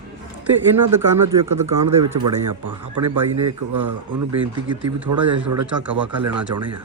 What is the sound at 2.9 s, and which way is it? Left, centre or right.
A man's voice, right.